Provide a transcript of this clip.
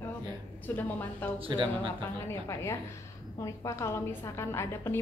Oh, Ya. Sudah memantau ke lapangan ya Pak ya. Baik Pak, kalau misalkan ada